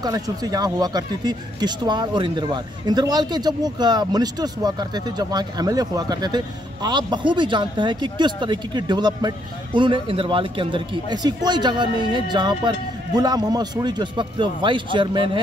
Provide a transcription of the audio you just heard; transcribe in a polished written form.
Constituency यहाँ हुआ करती थी, किश्तवाड़ और इंदरवाल। इंदरवाल के जब वो मिनिस्टर्स हुआ करते थे, जब वहाँ के एमएलए हुआ करते थे, आप बखूबी जानते हैं कि किस तरीके की डेवलपमेंट उन्होंने इंदरवाल के अंदर की। ऐसी कोई जगह नहीं है जहाँ पर गुलाम मोहम्मद सूरी जो इस वक्त वाइस चेयरमैन है।